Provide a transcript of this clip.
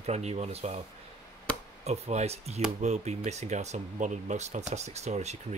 Brand new one as well. Otherwise, you will be missing out on one of the most fantastic stories you can read.